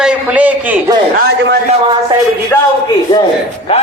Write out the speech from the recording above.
फुले की जय. राजमाता मासाहेब जिजाऊ की जय.